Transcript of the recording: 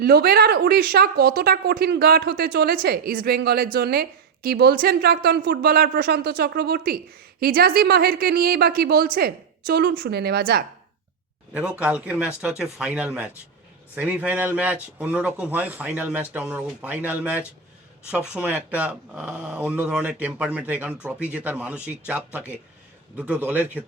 লোবেরার উড়িষ্যা কতটা কঠিন গাঁট হতে চলেছে ইস্টবেঙ্গলের জন্যে, কি বলছেন প্রাক্তন ফুটবলার প্রশান্ত চক্রবর্তী? হিজাজি মাহেরকে নিয়েই বা কি বলছেন, চলুন শুনে নেওয়া যাক। দেখো, কালকের ম্যাচটা হচ্ছে final match. Semifinal match অন্যরকম হয়, ফাইনাল ম্যাচটা অন্যরকম। ফাইনাল ম্যাচ সবসময় একটা অন্য ধরনের টেম্পারমেন্ট থাকে, কারণ ট্রফি জেতার মানসিক চাপ থাকে দুটো দলের ক্ষেত্রে।